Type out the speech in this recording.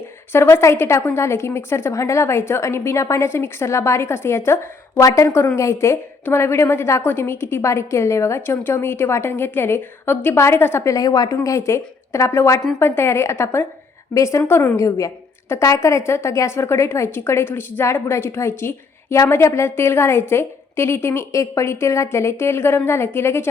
सर्व साहित्य टाकून झालं की मिक्सरचं भांडं लावायचं आणि बिना पाण्याचं मिक्सरला बारीक असं याचं वाटण करून घ्यायचे. तुम्हाला व्हिडिओमध्ये दाखवते मी किती बारीक केलेलं आहे बघा. चमचा मी इथे वाटण घेतलेले, अगदी बारीक असं आपल्याला हे वाटून घ्यायचे. तर आपलं वाटण पण तयार आहे. आता आपण बेसन करून घेऊया. तर काय करायचं, तर गॅसवर कढई ठेवायची. कढई थोडीशी जाड बुडाची ठेवायची. यामध्ये आपल्याला तेल घालायचे. तेल इथे मी एक पळी तेल घातलेलं आहे. तेल गरम झालं की लगेच.